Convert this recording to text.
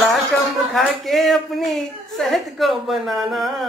कम खा के अपनी सेहत को बनाना।